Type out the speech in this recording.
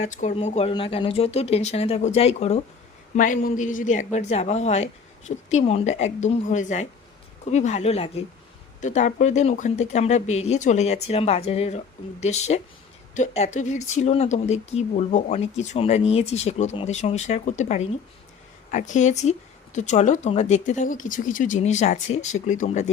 কাজকর্ম করো না কেন, যত টেনশানে থাকো, যাই করো, মায়ের মন্দিরে যদি একবার যাওয়া হয় সত্যি মনটা একদম ভরে যায়, খুবই ভালো লাগে। তো তারপরে দেন ওখান থেকে আমরা বেরিয়ে চলে যাচ্ছিলাম বাজারের উদ্দেশ্যে। তো এত ভিড় ছিল না তোমাদের কি বলবো, অনেক কিছু আমরা নিয়েছি, সেগুলো তোমাদের সঙ্গে শেয়ার করতে পারিনি, আর খেয়েছি। তো চলো তোমরা দেখতে থাকো, কিছু কিছু জিনিস আছে সেগুলোই তোমরা।